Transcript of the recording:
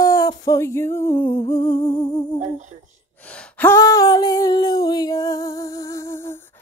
For you. Hallelujah.